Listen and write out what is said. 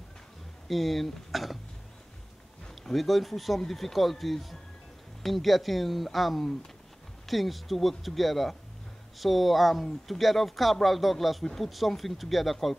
We're going through some difficulties in getting things to work together. So together with Cabral Douglas, we put something together called